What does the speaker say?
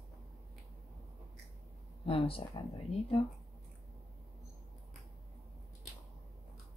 Vamos sacando el hilo.